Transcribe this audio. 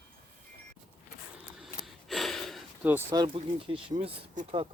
Dostlar, bugünkü işimiz bu tahta.